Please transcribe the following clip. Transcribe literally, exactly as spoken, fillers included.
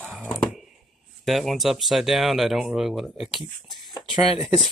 Um, that one's upside down. I don't really want to, I keep trying to, it's